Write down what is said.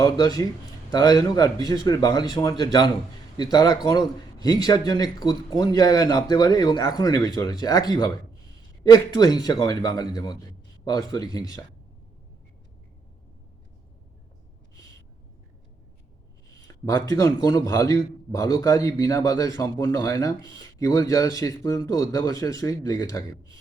ভারতবাসী তারা জানুক, আর বিশেষ করে বাঙালি সমাজটা জানুক যে তারা কোনো হিংসার জন্যে কোন জায়গায় নামতে পারে এবং এখনও নেমে চলেছে একইভাবে। একটু হিংসা কমেনি বাঙালিদের মধ্যে, পারস্পরিক হিংসা। ভাতৃগণ, কোনো ভালো ভালো কাজই বিনা বাধায় সম্পন্ন হয় না, কেবল যারা শেষ পর্যন্ত অধ্যবসায়ের সহিত লেগে থাকে।